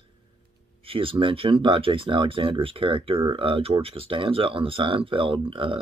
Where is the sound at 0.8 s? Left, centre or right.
Centre.